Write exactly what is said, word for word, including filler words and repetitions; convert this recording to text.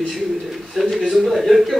생기면 현재 개성보다 열 개.